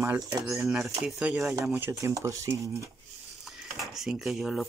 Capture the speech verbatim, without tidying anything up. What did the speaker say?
El del narciso lleva ya mucho tiempo sin, sin que yo lo